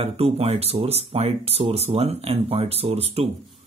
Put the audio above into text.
Are two point source, point source 1 and point source 2.